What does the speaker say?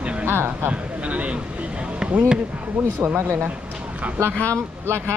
อย่างนั้น อ่าครับ แค่นั้นเอง อุ้ยนี่พวกนี้สวยมากเลยนะ ครับ ราคา